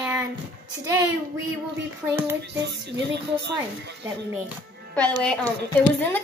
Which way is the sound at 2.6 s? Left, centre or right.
Right.